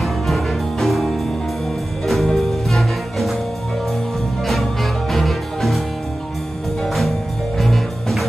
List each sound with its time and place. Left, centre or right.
0.0 s music: centre
5.1 s music: centre
6.8 s music: centre